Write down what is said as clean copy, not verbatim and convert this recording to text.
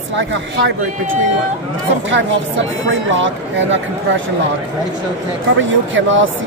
It's like a hybrid between some type of subframe lock and a compression lock. Probably you cannot see.